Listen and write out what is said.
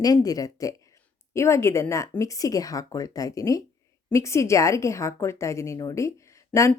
ನೆಂದಿರತ್ತೆ. ಇವಾಗ ಇದನ್ನು ಮಿಕ್ಸಿಗೆ ಹಾಕ್ಕೊಳ್ತಾ ಇದ್ದೀನಿ. ಮಿಕ್ಸಿ ಜಾರಿಗೆ ಹಾಕ್ಕೊಳ್ತಾ ಇದ್ದೀನಿ ನೋಡಿ. ನಾನು.